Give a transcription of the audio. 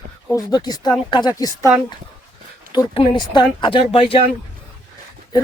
Uzbekistan, Kazakhstan, Turkmenistan, Azerbaijan.